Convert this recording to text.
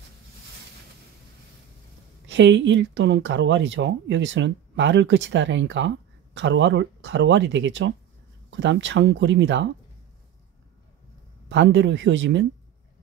해일 또는 가로알이죠. 여기서는 말을 그치다라니까 가로알이 되겠죠. 그 다음 창고리입니다. 반대로 휘어지면